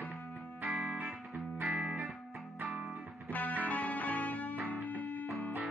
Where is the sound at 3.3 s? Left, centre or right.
Left.